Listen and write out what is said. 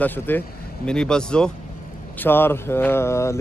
شتے منی بس زو 4۔